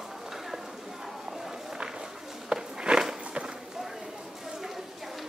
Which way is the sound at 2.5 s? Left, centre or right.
Right.